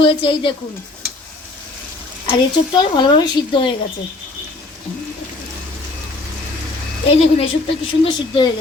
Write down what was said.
হয়েছে এই দেখুন। আর এঁচোড়টাও ভালোভাবে সিদ্ধ হয়ে গেছে। এই দেখুন এঁচোড়টা কি সুন্দর সিদ্ধ হয়ে গেছে।